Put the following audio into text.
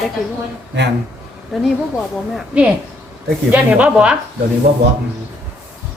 แม่น เดี๋ยวนี้บ่บอกบ่แม่ นี่ แต่กี้ เดี๋ยวนี้บ่บอก เดี๋ยวนี้บ่บอก